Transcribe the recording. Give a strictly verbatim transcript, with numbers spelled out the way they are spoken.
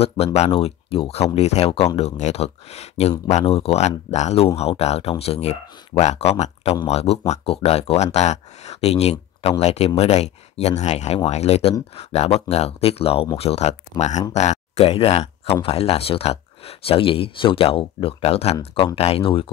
Bên ba nuôi dù không đi theo con đường nghệ thuật, nhưng ba nuôi của anh đã luôn hỗ trợ trong sự nghiệp và có mặt trong mọi bước ngoặt cuộc đời của anh ta. Tuy nhiên, trong livestream mới đây, danh hài hải ngoại Lê Tín đã bất ngờ tiết lộ một sự thật mà hắn ta kể ra không phải là sự thật. Sở dĩ Xô Chậu được trở thành con trai nuôi của